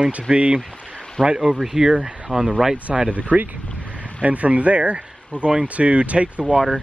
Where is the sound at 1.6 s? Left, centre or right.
Centre.